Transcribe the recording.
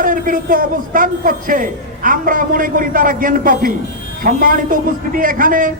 বিরুদ্ধে অবস্থান করছে, আমরা মনে করি তারা জ্ঞানপাপী। সম্মানিত উপস্থিতি, এখানে।